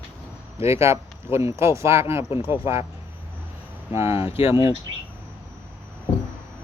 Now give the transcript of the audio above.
เลยครับ คนเข้าฟากนะครับ คนเข้าฟาก มาเคี่ยมูก